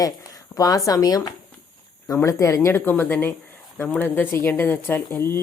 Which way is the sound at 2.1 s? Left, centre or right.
Left.